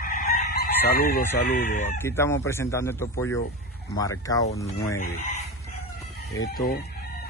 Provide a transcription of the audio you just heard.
Saludos, saludos. Aquí estamos presentando estos pollos marcado 9. Esto.